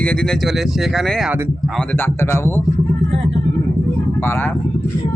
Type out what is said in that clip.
দিনে দিনে চলে এসেছে এখানে আমাদের ডাক্তারবাবু পাড়া।